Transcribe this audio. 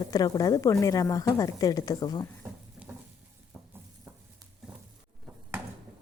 வறுத்துடக்கூடாது, பொன்னிறமாக வறுத்து எடுத்துக்குவோம்.